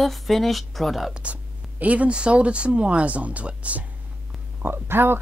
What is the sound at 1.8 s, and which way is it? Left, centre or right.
Speech, right.